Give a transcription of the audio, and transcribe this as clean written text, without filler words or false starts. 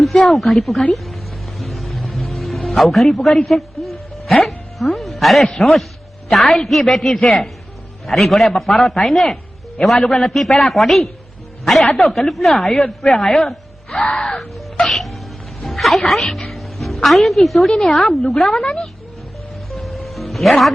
છે આ ઉઘાડી પુઘાડી? આ ઉઘાડી પુગાડી છે? હે? અરે શું સ્ટાઇલ થી બેઠી છે. તારી ઘોડે બફારો થાય ને એવા લુગડા નથી પેલા કોડી. અરે આ તો કલ્પના હાયર છે, હાયર. હાય હાય, આયનથી છોડીને આમ લુગડાવાના ની. ઘેર.